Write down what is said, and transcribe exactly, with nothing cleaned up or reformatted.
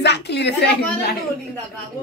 Exactly the same. Like.